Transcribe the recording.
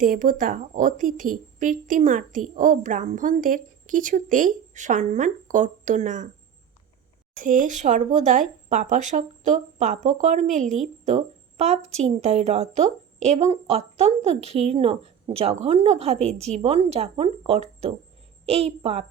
দেবতা, অতিথি, পিতৃমাতৃ ও ব্রাহ্মণদের কিছুতেই সম্মান করত না। সে সর্বদাই পাপাসক্ত, পাপকর্মে লিপ্ত, পাপ চিন্তায় রত এবং অত্যন্ত ঘৃণ্য জঘন্যভাবে জীবন যাপন করত। এই পাপী।